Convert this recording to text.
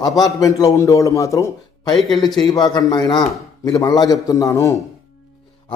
అపార్ట్మెంట్లో ఉండేవాళ్ళు మాత్రం పైకి వెళ్ళి చేయబాకండి నాయన, మీకు మళ్ళా చెప్తున్నాను.